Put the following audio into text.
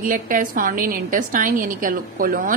Lactase found in intestine यानी कि colon.